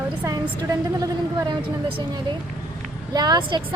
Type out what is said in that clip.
ഒരു science student എന്നുള്ളതിൽ എനിക്ക് പറയാൻ പറ്റുന്നത് എന്താ വെച്ച് കഴിഞ്ഞാൽ, ലാസ്റ്റ് എക്സാം.